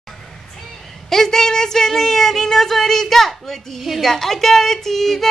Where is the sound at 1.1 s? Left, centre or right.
Centre.